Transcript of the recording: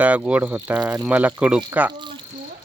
गोड होता आणि मला कडू का?